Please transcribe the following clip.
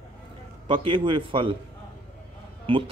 पके हुए फल।